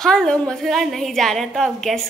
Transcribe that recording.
हम लोग मथुरा नहीं जा रहे हैं, तो आप गेस।